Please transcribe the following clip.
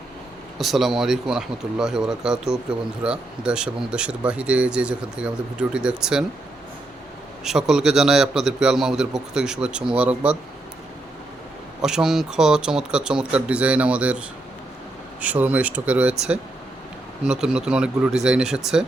আসসালামু আলাইকুম রহমতুল্লাহ বরাকাত। প্রিয় বন্ধুরা, দেশ এবং দেশের বাহিরে যে যেখান থেকে আমাদের ভিডিওটি দেখছেন সকলকে জানাই আপনাদের প্রিয় আল মাহমুদের পক্ষ থেকে শুভেচ্ছা মোবারকবাদ। অসংখ্য চমৎকার চমৎকার ডিজাইন আমাদের শোরুমে স্টকে রয়েছে। নতুন নতুন অনেকগুলো ডিজাইন এসেছে।